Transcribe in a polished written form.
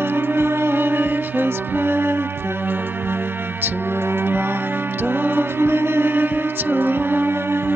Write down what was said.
Knife has bled them into a rind of little.